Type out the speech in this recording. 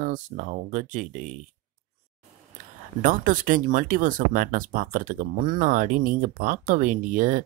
நான் உங்கள் GD. Doctor Strange Multiverse of Madness பார்க்குறதுக்கு முன்னாடி நீங்கள் பார்க்க வேண்டிய